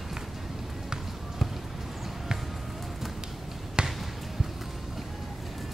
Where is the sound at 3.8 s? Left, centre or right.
Right.